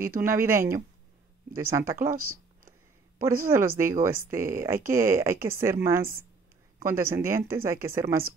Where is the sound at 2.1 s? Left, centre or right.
Right.